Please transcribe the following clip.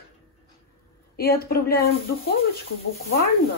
И отправляем в духовочку буквально.